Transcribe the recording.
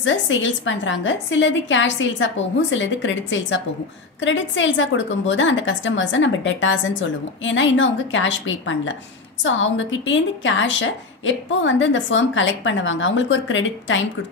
Sales பண்ணுறாங்க. சிலது cash சேல்ஸாக போகும், சிலது கிரெடிட் சேல்ஸாக போகும். கிரெடிட் சேல்ஸாக கொடுக்கும்போது அந்த கஸ்டமர்ஸை நம்ம டெட்டாஸ்ன்னு சொல்லுவோம். ஏன்னா இன்னும் அவங்க கேஷ் பே பண்ணல. ஸோ அவங்கக்கிட்டேருந்து கேஷை எப்போ வந்து அந்த ஃபர்ம் கலெக்ட் பண்ணுவாங்க, அவங்களுக்கு ஒரு கிரெடிட் டைம்.